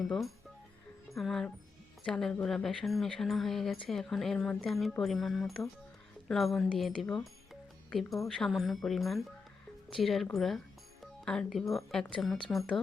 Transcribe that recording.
আমার চালের গুঁড়া বেসন মেশানো হয়ে গেছে। এখন এর মধ্যে আমি পরিমাণ মতো লবণ দিয়ে দিব সামান্য পরিমাণ জিরার গুঁড়া, আর দিব 1 চামচ মতো।